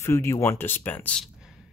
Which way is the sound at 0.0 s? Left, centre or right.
Left.